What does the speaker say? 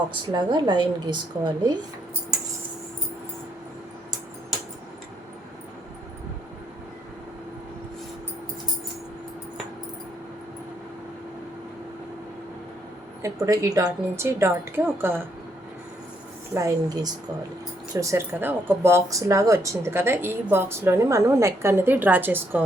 Box లాగా line గీసుకోవాలి. ఇప్పుడు ఈ డాట్ నుంచి డాట్కి ఒక లైన్ గీసుకోవాలి. చూసారు కదా, ఒక బాక్స్ లాగా వచ్చింది కదా. ఈ బాక్స్లోని మనం నెక్ అనేది డ్రా చేసుకోవాలి.